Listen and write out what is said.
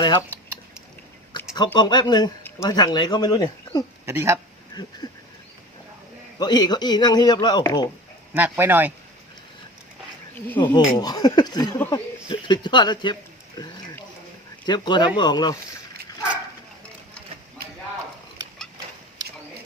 เลยครับ เขากองแป๊บหนึ่งมาจากไหนก็ไม่รู้เนี่ย สวัสดีครับ เก้าอี้เก้าอี้นั่งให้เรียบร้อยโอ้โห หนักไปหน่อย โอ้โห สุดยอดแล้วเชฟ เชฟครัวทำเมื่อของเรา